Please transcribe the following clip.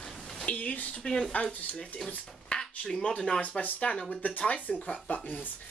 It used to be an Otis lift. It was actually modernised by Stannah with the ThyssenKrupp buttons.